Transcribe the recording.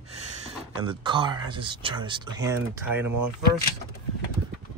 In the car, I just try to hand tie them on first.